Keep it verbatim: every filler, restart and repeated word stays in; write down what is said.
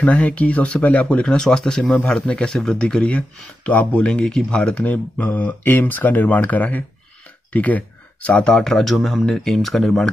लिखना है कि सबसे पहले आपको लिखना है स्वास्थ्य सेवा में भारत ने कैसे वृद्धि करी है। तो आप बोलेंगे कि भारत ने एम्स का निर्माण करा है, ठीक है, सात आठ राज्यों में हमने एम्स का निर्माण।